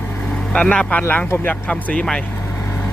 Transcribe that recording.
ด้านหน้าผ่านหลังผมอยากทำสีใหม่